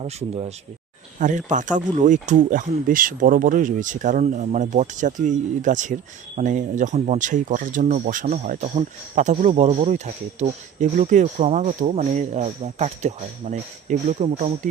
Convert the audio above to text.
আরও সুন্দর আসবে। আর এর পাতাগুলো একটু এখন বেশ বড় বড়ই রয়েছে, কারণ মানে বট জাতীয় এই গাছের মানে যখন বনসাই করার জন্য বসানো হয় তখন পাতাগুলো বড় বড়ই থাকে। তো এগুলোকে ক্রমাগত মানে কাটতে হয়, মানে এগুলোকে মোটামুটি।